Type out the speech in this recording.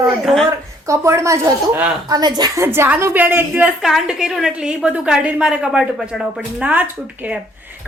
Drawer કબોર્ડમાં જ હતું. અને જાનુ બેને એક દિવસ કાંડ કર્યું ને એટલે એ બધું કાઢીને મારે કબાટ ઉપર ચડાવવું પડ્યું, ના છૂટકે એમ.